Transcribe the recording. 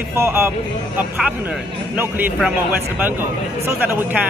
For a partner locally from West Bengal, so that we can.